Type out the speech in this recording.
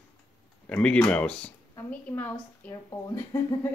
A Mickey Mouse. A Mickey Mouse earphone.